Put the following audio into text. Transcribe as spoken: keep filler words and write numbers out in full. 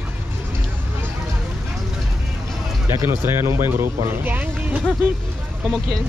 Ya que nos traigan un buen grupo, ¿no? ¿Como quién?